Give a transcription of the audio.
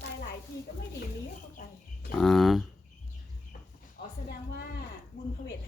ไปหลายทีก็ไม่ได้เลี้ยวเข้าไป อ่า อ๋อแสดงว่าบุญพเวท